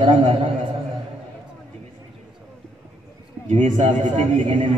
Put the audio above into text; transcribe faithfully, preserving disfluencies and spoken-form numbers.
करांगा। जावेद साहब जितने भी हैगे ने।